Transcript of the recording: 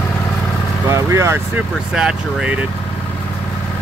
But we are super saturated.